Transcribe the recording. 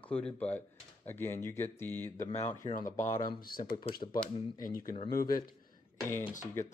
Included, but again, you get the mount here on the bottom. You simply push the button and you can remove it. And so you get